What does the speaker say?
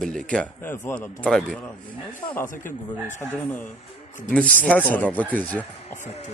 Belli, ah. Voilà, donc, très bien. Voilà, akka deg ubrid, شحال درنا. Mais tsetḥa ad thedreḍ akked-s, ya? En fait,